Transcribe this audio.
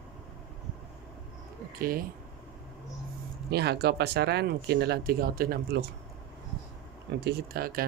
Okey. Ni harga pasaran mungkin dalam 360. Nanti kita akan